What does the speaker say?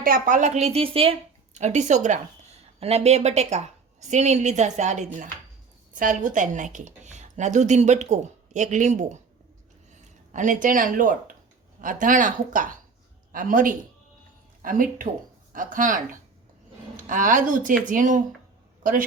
આ પાલક લીધી છે 250 ગ્રામ અને બે બટેકા સીણીને લીધા છે આ રીતના, સાલ ઉતારી નાખી. અને આ દૂધીનું બટકું, એક લીંબુ અને ચણાનો લોટ, આ ધાણા હુકા, આ મરી, આ મીઠું, આ ખાંડ, આ આદું છે ઝીણું.